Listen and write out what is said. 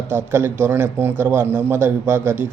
તાત્કાલિક ધોરણે પૂર્ણ કરવા નર્મદા વિભાગ.